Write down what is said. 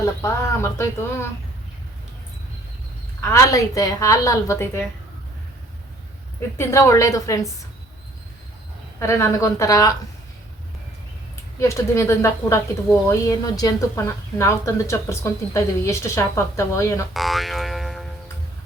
ಅಲ್ಲಪ್ಪ, ಮರ್ತೋಯ್ತು. ಹಾಲೈತೆ, ಹಾಲು ಹಾಲು ಬತ್ತೈತೆ. ಇದು ತಿಂದರೆ ಒಳ್ಳೇದು ಫ್ರೆಂಡ್ಸ್. ಅರೆ, ನನಗೊಂಥರ ಎಷ್ಟು ದಿನದಿಂದ ಕೂಡಾಕಿದ್ವೋ ಏನೋ ಜೇನುತುಪ್ಪನ, ನಾವು ತಂದು ಚಪ್ಪರ್ಸ್ಕೊಂಡು ತಿಂತಾ ಇದೀವಿ. ಎಷ್ಟು ಶಾಪ್ ಆಗ್ತಾವೋ ಏನೋ.